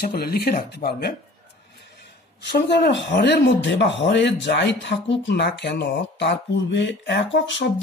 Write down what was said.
করলে লিখে রাখতে পারবে। সমীকরণের হরের মধ্যে বা হরে যাই থাকুক না কেন তার পূর্বে একক শব্দ।